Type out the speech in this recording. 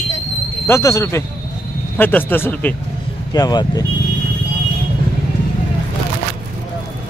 10-10 रुपये. 10-10 रुपये, क्या बात है.